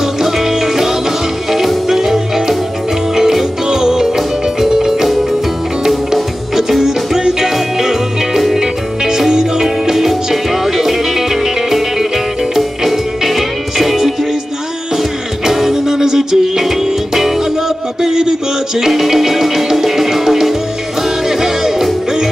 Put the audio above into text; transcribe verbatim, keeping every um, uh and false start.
Come on, come on, baby, I wanna go to the place I love. She don't be in Chicago. Six and three is nine, nine and nine is eighteen. I love my baby, but she Honey, hey, baby.